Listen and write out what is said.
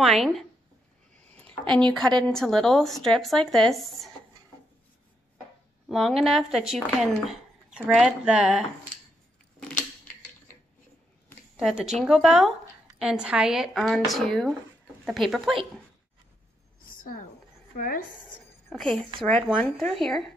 Twine, and you cut it into little strips like this, long enough that you can thread the Jinglebell and tie it onto the paper plate. So first, okay, thread one through here.